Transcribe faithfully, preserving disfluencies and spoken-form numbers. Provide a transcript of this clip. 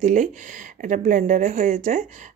দিলেই এটা ব্লেন্ডারে হয়ে যায়।